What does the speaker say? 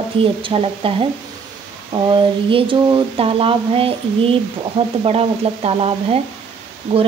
ही अच्छा लगता है। और ये जो तालाब है ये बहुत बड़ा मतलब तालाब है।